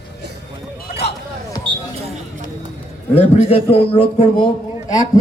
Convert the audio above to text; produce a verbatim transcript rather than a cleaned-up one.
রেফারিকে একটু অনুরোধ করব এক।